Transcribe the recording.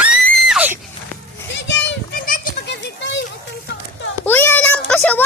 Uy, yan ang pasaway!